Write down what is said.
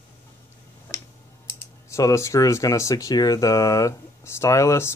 So the screw is going to secure the stylus